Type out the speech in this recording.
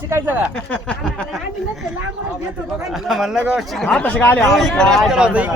शिकायचं का? म्हणलं गाव. आता शिकायले.